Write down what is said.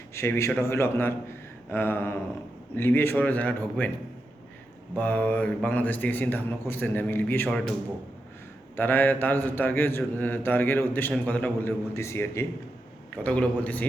সেই বিষয়টা হলো আপনার লিবিয়া শহরে যারা ঢুকবেন বা বাংলাদেশ থেকে চিন্তা ভাবনা করছেন যে আমি লিবিয়া শহরে ঢুকবো, তারা তার টার্গেটের উদ্দেশ্যে আমি কথাটা বলতেছি আর কি, কথাগুলো বলতেছি।